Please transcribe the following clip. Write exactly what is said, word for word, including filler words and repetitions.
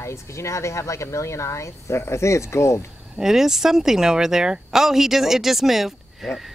Eyes, because you know how they have like a million eyes? I think it's gold. It is something over there. Oh, he just, it just moved. Yep.